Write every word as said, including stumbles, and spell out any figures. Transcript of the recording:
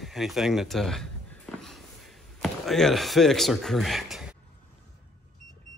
Anything that uh, I gotta fix or correct.